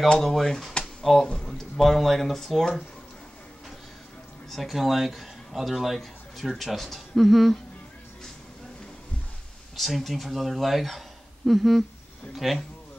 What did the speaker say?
All the way, all bottom leg on the floor. Second leg, other leg to your chest. Same thing for the other leg. Okay.